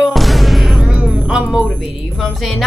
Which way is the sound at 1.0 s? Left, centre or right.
Centre.